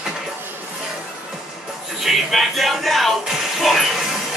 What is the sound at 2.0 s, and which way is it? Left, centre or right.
Speech, centre.